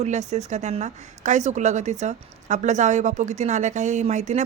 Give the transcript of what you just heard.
बोलली असतेस का त्यांना? काय चुकलं गं तिचं? आपलं जावई बापू किती नालायक आहे हे माहिती नाही.